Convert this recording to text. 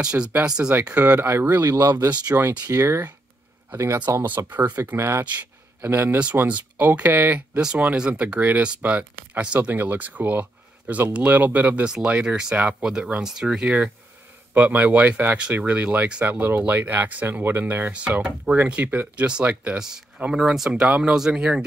As best as I could. I really love this joint here. I think that's almost a perfect match. And then this one's okay. This one isn't the greatest, but I still think it looks cool. There's a little bit of this lighter sapwood that runs through here, but my wife actually really likes that little light accent wood in there. So we're gonna keep it just like this. I'm gonna run some dominoes in here and